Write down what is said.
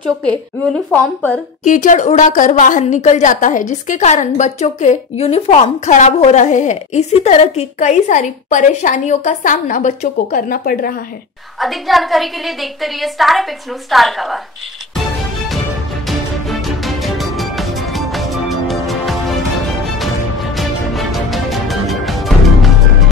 बच्चों के यूनिफॉर्म पर कीचड़ उड़ाकर वाहन निकल जाता है, जिसके कारण बच्चों के यूनिफॉर्म खराब हो रहे हैं। इसी तरह की कई सारी परेशानियों का सामना बच्चों को करना पड़ रहा है। अधिक जानकारी के लिए देखते रहिए star apex news, star का वार।